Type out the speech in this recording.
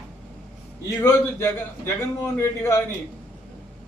ఈరోజు జగన్మోహన్ రెడ్డి గారిని.